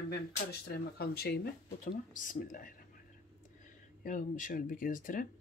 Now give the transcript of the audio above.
Ben karıştırayım bakalım şeyimi, butumu. Bismillahirrahmanirrahim. Yağımı şöyle bir gezdireyim.